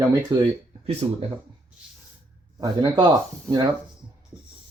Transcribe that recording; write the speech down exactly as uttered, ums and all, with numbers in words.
ยังไม่เคยพิสูจน์นะครับ อ่าจากนั้นก็นี่นะครับ